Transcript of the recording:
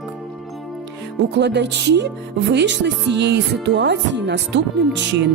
Укладачі вийшли з цієї ситуації наступним чином.